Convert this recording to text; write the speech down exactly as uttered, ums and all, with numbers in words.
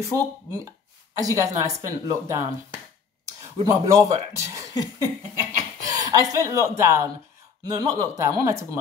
Before, as you guys know, I spent lockdown with my beloved. I spent lockdown. No, not lockdown. What am I talking about?